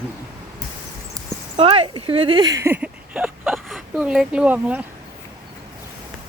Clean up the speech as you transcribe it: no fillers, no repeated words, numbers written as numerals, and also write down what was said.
โอ้ยพี่ดี ลูกเล็กล่วงแล้ว